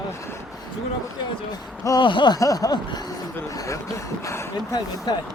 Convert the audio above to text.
죽으라고 뛰어야죠. 멘탈, 멘탈.